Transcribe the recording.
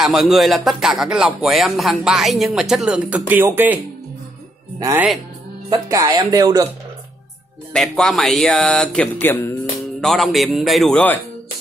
Mọi người là tất cả các cái lọc của em hàng bãi nhưng mà chất lượng cực kỳ ok. Đấy, tất cả em đều được test qua máy kiểm kiểm đo đong đếm đầy đủ rồi.